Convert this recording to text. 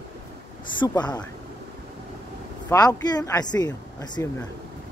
Super high. Falcon, I see him. I see him now.